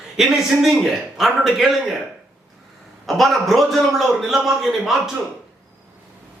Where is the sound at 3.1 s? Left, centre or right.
Centre.